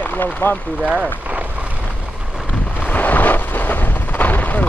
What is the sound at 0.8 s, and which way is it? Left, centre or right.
Speech, centre.